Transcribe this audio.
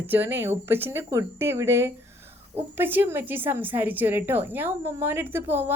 അച്ഛനെ, ഉപ്പച്ചിന്റെ കുട്ടി എവിടെ? ഉപ്പച്ചി ഉമ്മച്ചി സംസാരിച്ചു കേട്ടോ, ഞാൻ ഉമ്മമ്മാന്റെ അടുത്ത് പോവാ.